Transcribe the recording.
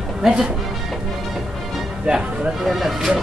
Lanjut. Ya, berarti Anda.